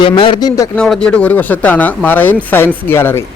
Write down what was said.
Emerging ടെക്നോളജിയുടെ ഒരു വശത്താണ് marine science gallery.